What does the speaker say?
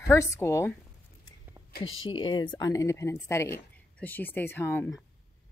Her school because she is on independent study. So she stays home.